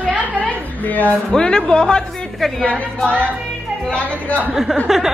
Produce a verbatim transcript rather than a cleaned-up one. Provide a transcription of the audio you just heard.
यार करण। ले यार। उन्होंने बहुत वेट करी है। चला के दिखा।